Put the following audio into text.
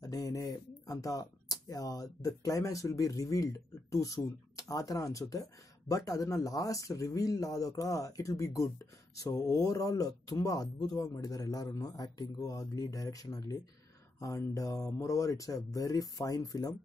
ನೇನೆ ಅಂತ, the climax will be revealed too soon ಆ ಥರ ಅನಿಸುತ್ತೆ. ಬಟ್ ಅದನ್ನು ಲಾಸ್ಟ್ ರಿವೀಲ್ ಆದಾಗ it will be good. So overall ತುಂಬ ಅದ್ಭುತವಾಗಿ ಮಾಡಿದ್ದಾರೆ ಎಲ್ಲರೂ, ಆ್ಯಕ್ಟಿಂಗು ಆಗಲಿ, ಡೈರೆಕ್ಷನ್ ಆಗಲಿ. And moreover, it's a very fine film.